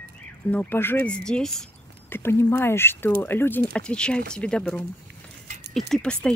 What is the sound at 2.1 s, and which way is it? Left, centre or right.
Speech, left.